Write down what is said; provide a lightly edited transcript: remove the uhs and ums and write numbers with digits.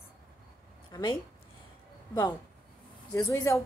Amém? Bom, Jesus é o